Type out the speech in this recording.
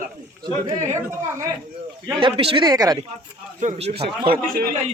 त्या पिशवीत हे करा ते. हो.